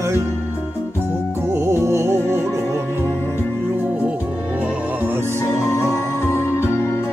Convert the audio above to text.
い心の弱さ。